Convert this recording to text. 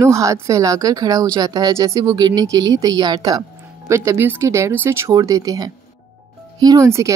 हाथ फैलाकर खड़ा हो जाता है जैसे वो गिरने के लिए तैयार था, पर तभी उसके डैड उसे छोड़ देते हैं। हीरो उनसे।